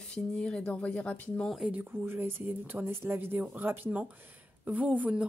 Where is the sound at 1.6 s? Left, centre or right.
Right.